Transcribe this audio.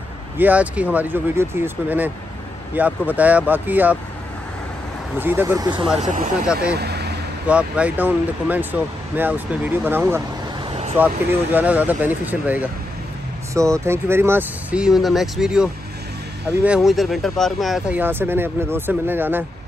ये आज की हमारी जो वीडियो थी उसमें मैंने ये आपको बताया। बाकी आप मज़ीद अगर कुछ हमारे से पूछना चाहते हैं तो आप write down in the comments, तो मैं उस पर वीडियो बनाऊंगा, सो आपके लिए वो जो है ना ज़्यादा बेनिफिशियल रहेगा। So thank you very much, see you in the next video. अभी मैं हूँ इधर विंटर पार्क में आया था, यहाँ से मैंने अपने दोस्त से मिलने जाना है।